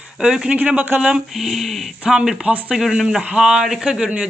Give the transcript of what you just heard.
Öykününkine bakalım. Tam bir pasta görünümlü, harika görünüyor.